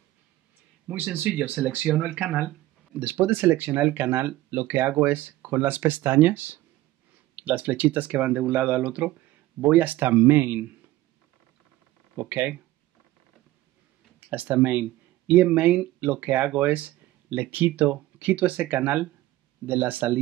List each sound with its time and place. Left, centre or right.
0.8 s speech: right
12.2 s speech: right
14.3 s speech: right